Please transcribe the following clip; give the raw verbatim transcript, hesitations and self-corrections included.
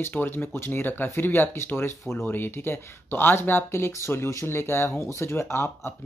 Storage में कुछ नहीं रखा है, फिर भी आपकी स्टोरेज फुल हो रही है, ठीक है। तो आज मैं आपके लिए एक सॉल्यूशन लेके आया हूँ, उससे जो है आप अपनी।